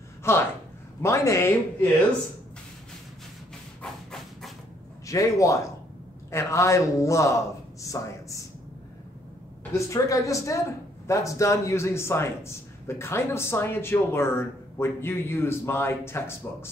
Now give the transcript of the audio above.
Hi, my name is Jay Weil, and I love science. This trick I just did, that's done using science. The kind of science you'll learn when you use my textbooks.